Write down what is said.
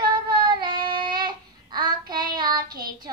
Ake ake.